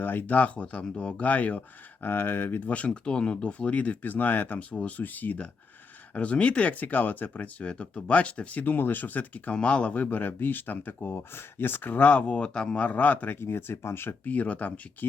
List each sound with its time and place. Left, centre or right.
0.0 s speech: left
2.0 s speech: left
2.6 s speech: left
6.1 s speech: left
9.5 s speech: left
10.8 s speech: left
13.4 s speech: left
14.3 s speech: left